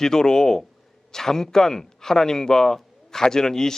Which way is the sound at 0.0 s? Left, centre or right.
Centre.